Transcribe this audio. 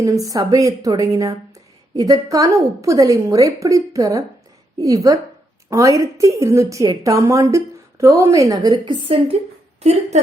எனும் சபையை தொடங்கினார். இதற்கான ஒப்புதலை முறைப்படி பெற இவர் 1208ஆம் ஆண்டு ரோமை நகருக்கு சென்று.